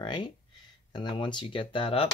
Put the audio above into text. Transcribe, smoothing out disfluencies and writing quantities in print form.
Right? And then once you get that up,